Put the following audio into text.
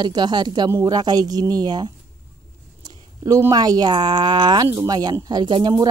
Harga-harga murah kayak gini ya. Lumayan, lumayan. Harganya murah.